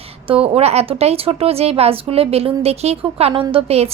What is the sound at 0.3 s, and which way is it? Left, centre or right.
A woman's voice, right.